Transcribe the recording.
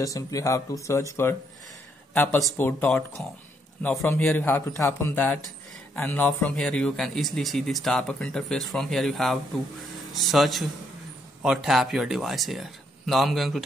Just simply have to search for applesupport.com. Now from here you have to tap on that, and now from here you can easily see this type of interface. From here you have to search or tap your device here. Now I'm going to